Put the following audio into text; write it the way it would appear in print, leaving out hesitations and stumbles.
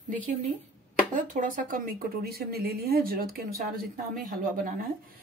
देखिए हमने मतलब थोड़ा सा कम एक कटोरी से हमने ले लिया है, जरूरत के अनुसार जितना हमें हलवा बनाना है।